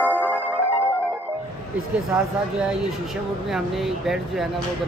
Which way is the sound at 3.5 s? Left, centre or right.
Centre.